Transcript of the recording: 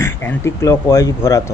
Anti clockwise ঘোরাতে।